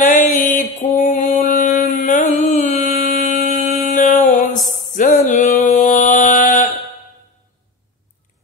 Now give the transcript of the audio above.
عليكم المن والسلوى.